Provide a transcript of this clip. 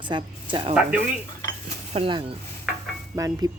ทรัพย์จะเอา ตัดเดี๋ยวนี้ ฝรั่งบ้านพี่